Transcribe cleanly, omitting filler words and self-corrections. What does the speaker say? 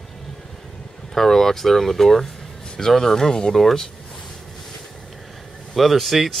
Power locks there on the door. These are the removable doors. Leather seats.